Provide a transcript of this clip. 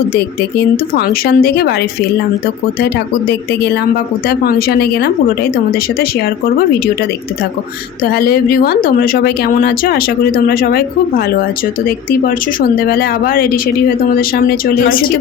দেখতে, কিন্তু ফাংশন দেখে বাড়ি ফিরলাম। তো কোথায় ঠাকুর দেখতে গেলাম বা কোথায় ফাংশানে গেলাম পুরোটাই তোমাদের সাথে শেয়ার করব, ভিডিওটা দেখতে থাকো। তো হ্যালো এভরিওয়ান, তোমরা সবাই কেমন আছো? আশা করি তোমরা সবাই খুব ভালো আছো। তো দেখতেই পারছো সন্ধেবেলায় আবার রেডি সেডি হয়ে তোমাদের সামনে চলে এসেছি।